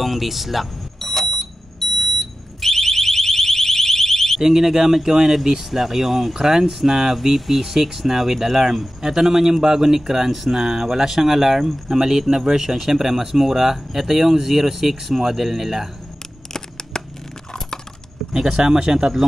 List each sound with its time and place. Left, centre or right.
0.0 s speech: centre
1.1 s fire alarm: centre
4.4 s speech: centre
16.5 s camera: centre
18.3 s speech: centre